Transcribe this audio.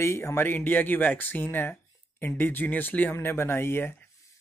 हमारी इंडिया की वैक्सीन है, इंडिजीनियसली हमने बनाई है।